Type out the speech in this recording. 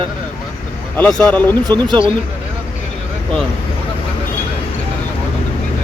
ಅಲ್ಲ ಸರ್, ಅಲ್ಲ, ಒಂದು ನಿಮಿಷ, ಒಂದು ನಿಮಿಷ, ಒಂದು ನಿಮಿಷ. ಹಾಂ.